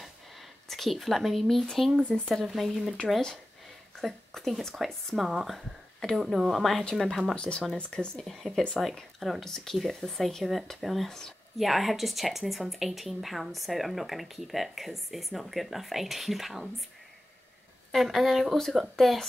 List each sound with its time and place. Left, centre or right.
0.7 s a woman's voice: centre
2.7 s speech: centre
4.0 s a woman's voice: centre
7.3 s speech: left
8.2 s a woman's voice: centre
17.9 s a woman's voice: centre